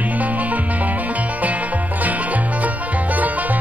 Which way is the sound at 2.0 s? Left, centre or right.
Right.